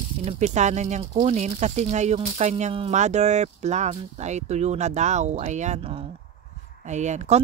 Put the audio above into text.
Inumpisa na niyang kunin kasi nga yung kanyang mother plant ay tuyo na daw. Ayan, oh. Ayan.